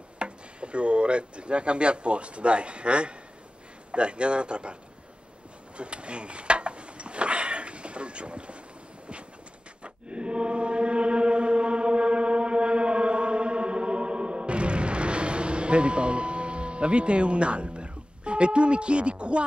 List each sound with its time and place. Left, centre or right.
0.2 s a man's voice: right
5.8 s a sound: right
9.8 s chant: right